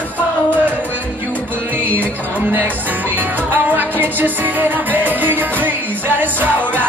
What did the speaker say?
Forward, will you believe it? Come next to me. Oh, why can't you see that I'm begging you please? That it's alright.